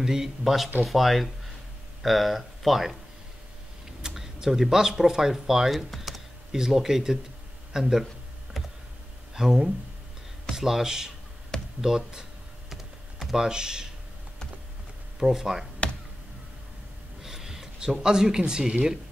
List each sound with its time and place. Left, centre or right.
0.0 s speech: centre
4.0 s speech: centre
8.6 s a sound: centre
9.3 s speech: centre
11.8 s computer keyboard: centre
13.2 s speech: centre
15.1 s speech: centre
15.8 s a sound: left
17.2 s a sound: centre
18.0 s speech: centre